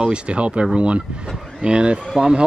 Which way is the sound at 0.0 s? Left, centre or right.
Right.